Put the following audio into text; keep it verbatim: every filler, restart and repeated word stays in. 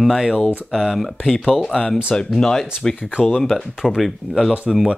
Mailed um, people, um, so knights we could call them, but probably a lot of them were